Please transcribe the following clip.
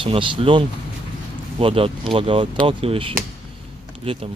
У нас лен, влагоотталкивающий. Летом.